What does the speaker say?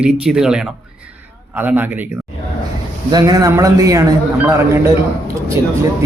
Delete ചെയ്ത് കളയണം, അതാണ് ആഗ്രഹിക്കുന്നത്. ഇതങ്ങനെ നമ്മളെന്ത് ചെയ്യാണ്, നമ്മൾ ഇറങ്ങേണ്ട ഒരു ചെത്തിലെത്തി.